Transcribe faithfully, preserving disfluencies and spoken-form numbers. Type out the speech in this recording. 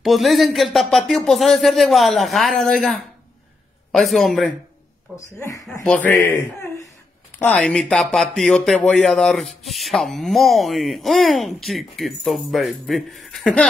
Pues le dicen que el tapatío pues ha de ser de Guadalajara, oiga. A ese hombre. Pues sí. Pues sí. Ay, mi tapatío, te voy a dar chamoy. Mm, chiquito baby.